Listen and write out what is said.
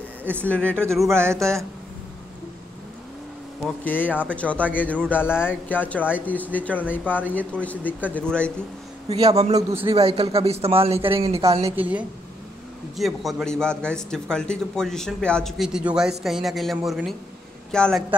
Accelerator ज़रूर बढ़ाया था। ओके, यहाँ पे चौथा गियर ज़रूर डाला है। क्या चढ़ाई थी इसलिए चढ़ नहीं पा रही है, थोड़ी सी दिक्कत ज़रूर आई थी, क्योंकि अब हम लोग दूसरी व्हीकल का भी इस्तेमाल नहीं करेंगे निकालने के लिए। ये बहुत बड़ी बात गाइस, डिफ़िकल्टी जो पोजीशन पे आ चुकी थी जो गाइस कहीं ना कहीं लैम्बोर्गिनी, क्या लगता।